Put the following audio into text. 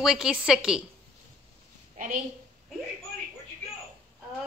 Wiki Sicky. Ready? Hey, buddy, where'd you go?